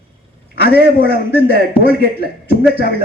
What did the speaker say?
அதே போல வந்து இந்த டோல்கேட்ல சுங்கச்சாவடியில.